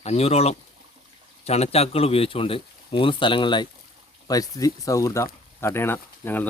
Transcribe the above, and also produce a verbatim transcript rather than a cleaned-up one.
അഞ്ഞൂറോളം ചണച്ചാക്കുകൾ ഉപയോഗിച്ചുകൊണ്ട് മൂന്ന് സ്ഥലങ്ങളിലായി പരിസ്ഥിതി സൗഹൃദ തടയണ ഞങ്ങൾ.